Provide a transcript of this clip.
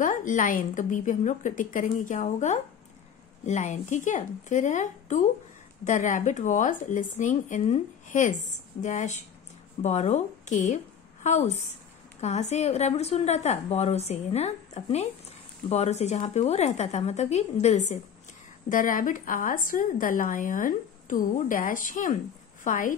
Lion. तो B पे हम लोग टिक करेंगे, क्या होगा? लायन। ठीक है, फिर है 2, the rabbit was listening in his dash burrow cave house. कहाँ से रैबिट सुन रहा था? बोरो से, है ना, अपने बोरो से जहाँ पे वो रहता था, मतलब कि बिल से। The rabbit asked the lion to dash him fight.